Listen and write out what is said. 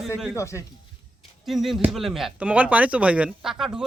3 দিন ফির বলে মেয়াদ। তো মোবাইল পানি তো ভাইবেন। টাকা ঢুকে।